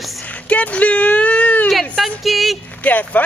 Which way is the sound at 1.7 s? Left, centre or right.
Centre.